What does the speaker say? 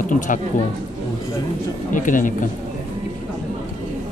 좀 작고 이렇게 되니까.